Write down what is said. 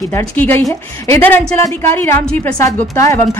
दर्ज की गई है। इधर अंचलाधिकारी रामजी प्रसाद गुप्ता एवं